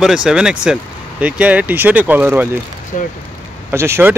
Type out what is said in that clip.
बरं, 7XL. हे क्या है? टी शर्ट है कॉलर वाली? शर्ट. अच्छा, शर्ट.